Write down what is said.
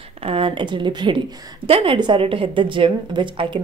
And it's really pretty. Then I decided to hit the gym, which I can